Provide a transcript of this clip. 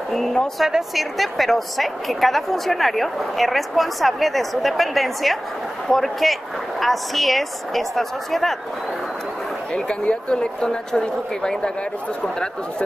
No sé decirte, pero sé que cada funcionario es responsable de su dependencia porque así es esta sociedad. El candidato electo Nacho dijo que iba a indagar estos contratos. ¿Usted